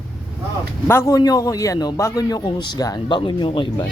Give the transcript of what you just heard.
Bago nyo ako i-ano, bago nyo ako husgahan, bago nyo ako iba.